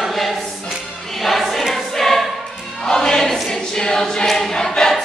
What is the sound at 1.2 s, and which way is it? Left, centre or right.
Choir, centre.